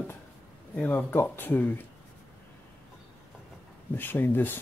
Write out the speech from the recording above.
And I've got to machine this.